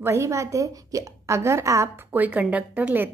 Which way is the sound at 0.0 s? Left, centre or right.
Right.